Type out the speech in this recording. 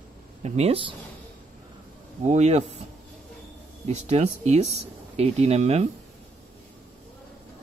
That means OF distance is 18 mm.